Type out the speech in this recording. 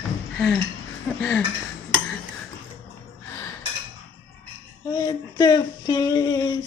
The fish.